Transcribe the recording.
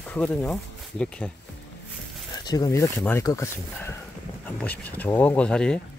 크거든요. 이렇게 지금 이렇게 많이 꺾었습니다. 한번 보십시오. 좋은 고사리.